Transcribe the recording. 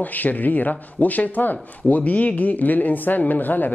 شريرة وشيطان، وبيجي للإنسان من غلبة.